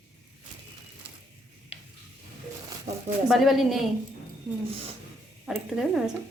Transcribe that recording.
বালি বালি নেই। আরেকটু দেবে না বেসন?